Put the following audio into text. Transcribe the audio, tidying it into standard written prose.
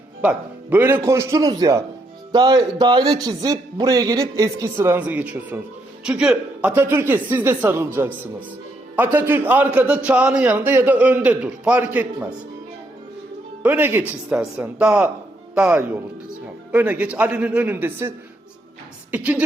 Bak böyle koştunuz ya. Daire çizip buraya gelip eski sıranıza geçiyorsunuz. Çünkü Atatürk'e siz de sarılacaksınız. Atatürk arkada Çağan'ın yanında ya da önde dur. Fark etmez. Öne geç istersen. Daha iyi olur kızım. Öne geç. Ali'nin önündesin. İkinci.